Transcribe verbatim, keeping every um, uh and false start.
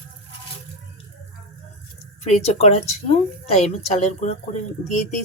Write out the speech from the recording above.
ফ্রিজে করা ছিল, তাই আমি চালের গুঁড়া করে দিয়ে দিই।